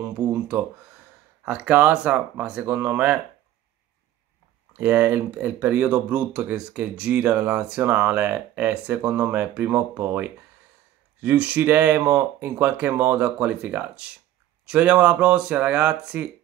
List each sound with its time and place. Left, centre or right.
1.4 s speech: centre
4.7 s speech: right
11.2 s speech: right